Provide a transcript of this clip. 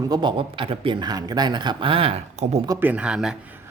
ก็บอกว่าอาจจะเปลี่ยนถ่านก็ได้นะครับของผมก็เปลี่ยนถ่านนะ